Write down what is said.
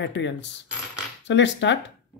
Materials. So let's start.